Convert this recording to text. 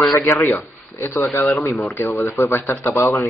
Poner aquí arriba. Esto de acá da lo mismo porque después va a estar tapado con el